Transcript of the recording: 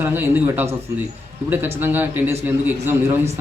ఎందుకు పెట్టాల్సి వస్తుంది? ఇప్పుడే ఖచ్చితంగా 10 డేస్లో ఎందుకు ఎగ్జామ్ నిర్వహిస్తారు?